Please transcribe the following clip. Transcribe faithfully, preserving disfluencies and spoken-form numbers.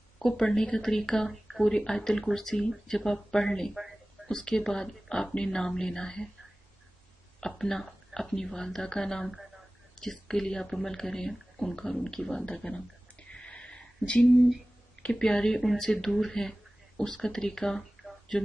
को पढ़ने का तरीका, पूरी आयतुल कुर्सी जब आप पढ़ लें उसके बाद आपने नाम लेना है अपना, अपनी वालदा का नाम जिसके लिए आप अमल करें उनका और उनकी वालदा का नाम। जिन के प्यारे उनसे दूर हैं उसका तरीका जो।